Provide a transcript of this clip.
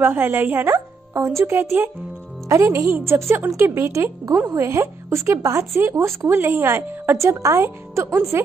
फैलाई है ना। अंजू कहती है, अरे नहीं, जब से उनके बेटे गुम हुए हैं उसके बाद से वो स्कूल नहीं आए और जब आए तो उनसे।